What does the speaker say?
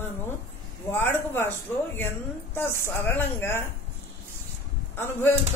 వాడుక భాషలో ఎంత సరళంగా అనుభవం.